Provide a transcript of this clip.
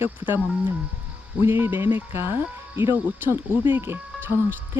부담 없는 오늘 매매가 1억 5,500에 전원주택.